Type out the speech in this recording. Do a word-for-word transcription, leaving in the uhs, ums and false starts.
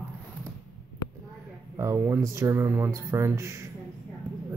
Uh, one's German, one's French.